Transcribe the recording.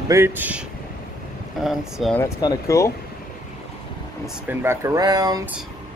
Beach. So that's kind of cool. And spin back around.